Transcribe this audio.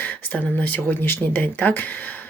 станом на сьогоднішній день. Так?